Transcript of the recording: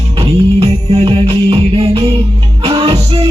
నీ రెక్కల నీడనే.